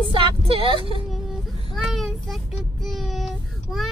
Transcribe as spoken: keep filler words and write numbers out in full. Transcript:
Sock two. One sock two. One.